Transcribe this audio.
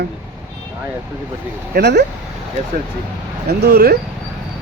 நான் எஸ்எல்சி படிச்சிருக்கேன். என்னது? எஸ்எல்சி. எந்த ஊர்?